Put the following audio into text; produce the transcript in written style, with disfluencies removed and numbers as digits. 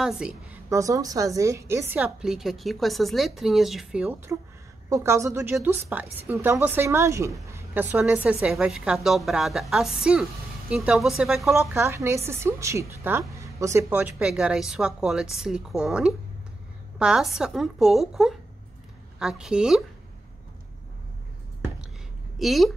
Fazer. Nós vamos fazer esse aplique aqui com essas letrinhas de feltro por causa do Dia dos Pais. Então, você imagina que a sua necessaire vai ficar dobrada assim, então você vai colocar nesse sentido, tá? Você pode pegar aí sua cola de silicone, passa um pouco aqui e